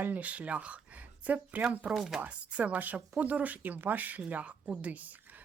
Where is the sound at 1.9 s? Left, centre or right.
Centre.